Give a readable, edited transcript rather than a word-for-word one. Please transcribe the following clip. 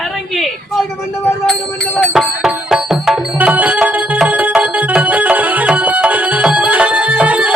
இறங்கி. வாழ்க மன்னவர், வாழ்க மன்னவர்.